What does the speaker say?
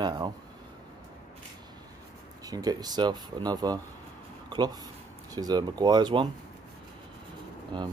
Now you can get yourself another cloth. This is a Meguiar's one.